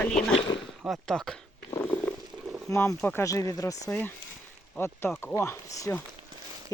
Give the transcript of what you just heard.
Аліна, отак. Мам, покажи відро своє. Отак. О, все.